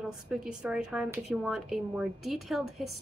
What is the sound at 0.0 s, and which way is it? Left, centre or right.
A woman's voice, centre.